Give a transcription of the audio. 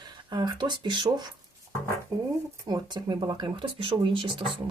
Хтось пішов у, от як ми балакаємо, хтось пішов у інші стосунки.